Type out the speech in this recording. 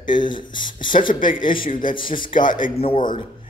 Is such a big issue that's just got ignored.